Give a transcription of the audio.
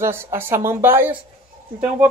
As samambaias. Então eu vou